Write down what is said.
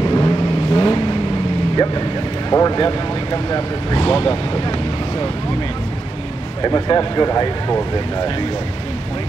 Yep, 4 definitely comes after 3. Well done, sir. So we ran 16. They must have good high schools in New York. 16:20.